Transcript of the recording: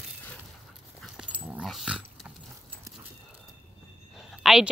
I